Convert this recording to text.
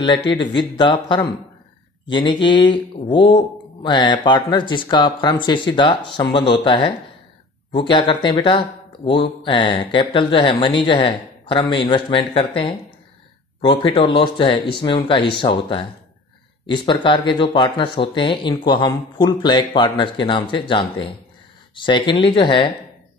Related with the firm, यानी कि वो पार्टनर जिसका फर्म से सीधा संबंध होता है, वो क्या करते हैं बेटा, वो कैपिटल जो है, मनी जो है फर्म में इन्वेस्टमेंट करते हैं, प्रॉफिट और लॉस जो है इसमें उनका हिस्सा होता है। इस प्रकार के जो पार्टनर्स होते हैं इनको हम full flag partners के नाम से जानते हैं। सेकेंडली जो है।